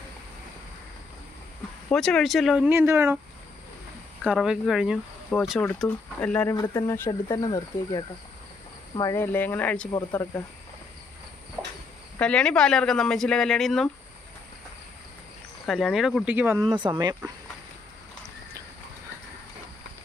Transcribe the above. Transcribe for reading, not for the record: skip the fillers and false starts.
പോച്ച കഴിച്ചല്ലോ, ഇനി എന്ത് വേണം? കറവയ്ക്ക് കഴിഞ്ഞു, പോച്ച കൊടുത്തു. എല്ലാവരും ഇവിടെ തന്നെ ഷെഡിൽ തന്നെ നിർത്തിയേക്ക് കേട്ടോ. മഴയല്ലേ, എങ്ങനെ അഴിച്ച് പുറത്തിറക്കുക. കല്യാണി പാലിറക്കാൻ സമ്മതിച്ചില്ല. കല്യാണി ഇന്നും കല്യാണിയുടെ കുട്ടിക്ക് വന്ന സമയം.